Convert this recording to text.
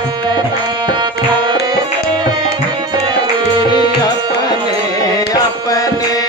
अपने अपने।